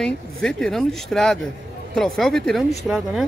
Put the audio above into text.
Hein? Veterano de estrada. Troféu veterano de estrada, né?